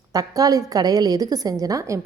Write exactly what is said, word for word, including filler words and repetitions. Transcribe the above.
தக்காளி கடையல் எதுக்கு செஞ்சேன்னா, என்.